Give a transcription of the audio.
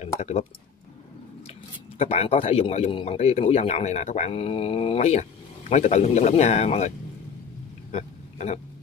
Mình tắt cái bóp. Các bạn có thể dùng bằng cái mũi dao nhọn này nè, các bạn ngoáy nè, ngoáy từ từ nó cũng vẫn lủng nha mọi người. Thấy không?